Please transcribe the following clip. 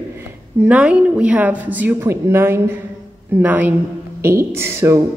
9, we have 0.998, so